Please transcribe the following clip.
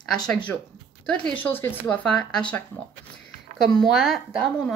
À chaque jour. Toutes les choses que tu dois faire à chaque mois. Comme moi, dans mon